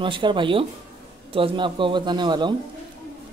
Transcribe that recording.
नमस्कार भाइयों, तो आज मैं आपको बताने वाला हूँ।